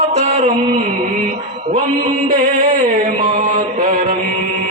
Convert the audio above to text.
Mataram, Vande Mataram.